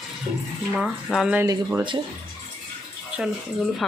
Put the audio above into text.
মা রান্নায় লেগে পড়েছে। চলো এগুলো।